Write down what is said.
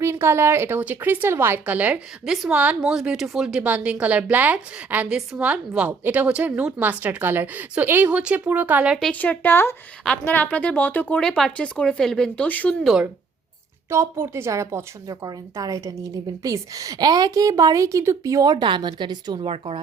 Green colour, এটা হচ্ছে crystal white colour, this one most beautiful demanding colour black, and this one, wow, এটা হচ্ছে nude mustard colour. So এই হচ্ছে পুরো কালার টেক্সচারটা। আপনারা আপনাদের মতো করে পারচেস করে ফেলবেন। তো সুন্দর টপ পরতে যারা পছন্দ করেন তারা এটা নিয়ে নেবেন প্লিজ। একেবারেই কিন্তু pure diamond cut stone work করা।